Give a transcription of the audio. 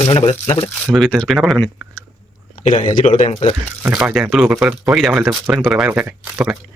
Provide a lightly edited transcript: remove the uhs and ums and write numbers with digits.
ના બધા ના પડે. બે પ્લેન આપો ને. એટલે હજી તો એમ. અને પાસ જાય પેલું પકડી જાય, પકડી પકડે, વાયરો ફેંકાય, પકડાય.